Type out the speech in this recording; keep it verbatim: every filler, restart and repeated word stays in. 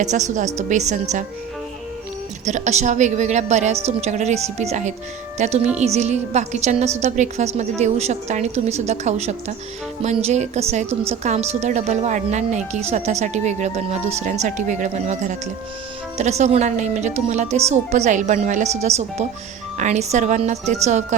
याचासुद्धा असतो बेसनचा. तर अशा वेगवेगळ्या बऱ्याच तुमच्याकडे रेसिपीज आहेत, त्या तुम्ही इझिली बाकीच्यांनासुद्धा ब्रेकफास्टमध्ये देऊ शकता आणि तुम्हीसुद्धा खाऊ शकता. म्हणजे कसं आहे, तुमचं कामसुद्धा डबल वाढणार नाही की स्वतःसाठी वेगळं बनवा, दुसऱ्यांसाठी वेगळं बनवा घरातल्या, तर असं होणार नाही. म्हणजे तुम्हाला ते सोपं जाईल बनवायलासुद्धा सोपं आणि सर्वांनाच ते सर्व.